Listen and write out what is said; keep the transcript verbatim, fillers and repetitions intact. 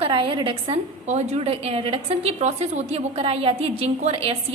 कराया रिडक्शन, और जो रिडक्शन की प्रोसेस होती है वो कराई जाती है जिंक और एच।